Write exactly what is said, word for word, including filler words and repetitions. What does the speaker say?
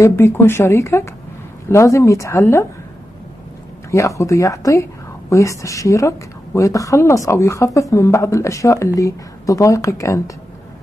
يبي يكون شريكك لازم يتعلم يأخذ ويعطي ويستشيرك ويتخلص أو يخفف من بعض الأشياء اللي تضايقك أنت.